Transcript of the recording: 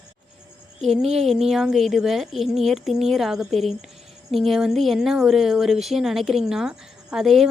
எண்ணிய எண்ணியாங் எய்துப எண்ணியர் திண்ணியர் ஆகப் பெறின். நீங்கள் வந்து என்ன ஒரு விஷயம் நினைக்கிறீங்கன்னா அதையே.